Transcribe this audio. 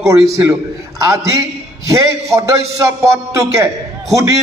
কৰিছিলোঁ। আজি সেই সদস্য পদটোকে সুদীৰ্ঘ।